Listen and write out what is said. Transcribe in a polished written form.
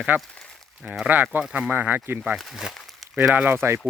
นะครับ รากก็ทำมาหากินไปนะครับเวลาเราใส่ปุ๋ย